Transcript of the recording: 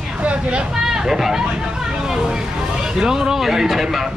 牛排。你拢要1000吗？